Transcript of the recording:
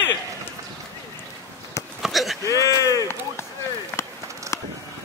Okay, good save.